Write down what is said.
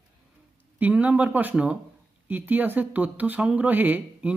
3 নম্বর প্রশ্ন, ইতিহাসের তথ্য সংগ্রহে।